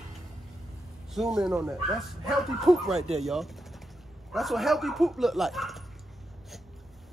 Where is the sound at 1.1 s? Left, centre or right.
Centre.